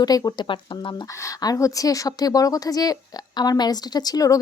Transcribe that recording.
করতে পারতাম না। আর হচ্ছে সবথেকে বড় কথা যে আমার ম্যারেজ ডেটা ছিল।